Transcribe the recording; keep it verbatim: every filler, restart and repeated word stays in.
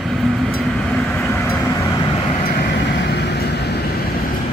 (no speech)